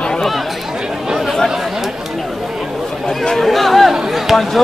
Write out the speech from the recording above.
Juancho.